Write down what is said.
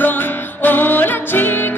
Hola, chicos.